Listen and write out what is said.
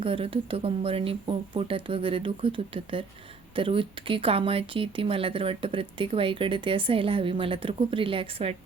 करत होतो, कंबरनी पोटात वगैरे दुखत होतं. तर तर इतकी कामाची ती, मला तर वाटतं प्रत्येक बाईकडे ते असायला हवी. मला तर खूप रिलॅक्स वाटतं.